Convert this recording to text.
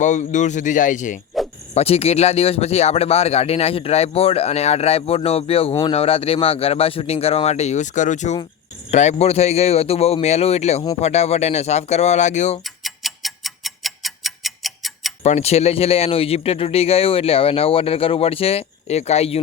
બહુ દૂર સુધી જાય છે. પછી કેટલા દિવસ પછી આપણે બહાર કાઢી નાખ્યું ટ્રાયપોડ અને આ ટ્રાયપોડનો ઉપયોગ હું નવરાત્રિમાં ગરબા શૂટિંગ કરવા માટે યુઝ કરું છું. ટ્રાયપોડ થઈ ગયું હતું બહુ મેલું, એટલે હું ફટાફટ એને સાફ કરવા લાગ્યો. પણ છેલ્લે છેલ્લે એનું ઇજિપ્ત તૂટી ગયું, એટલે હવે નવું ઓર્ડર કરવું પડશે. એક આવી ગયું.